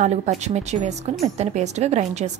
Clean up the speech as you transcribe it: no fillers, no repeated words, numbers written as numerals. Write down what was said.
4 పచ్చిమిర్చి వేసుకుని మెత్తని పేస్ట్గా గ్రైండ్ చేసుకోవాలి.